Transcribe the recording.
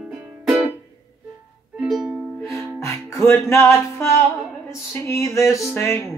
I could not foresee this thing.